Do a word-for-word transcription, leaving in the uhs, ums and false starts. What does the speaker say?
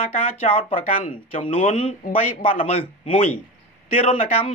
ការចោទប្រកាន់ចំនួនបីបទល្មើស។ មួយ ទារុណកម្ម។